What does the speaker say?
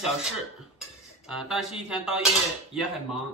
小事，但是一天到夜也很忙。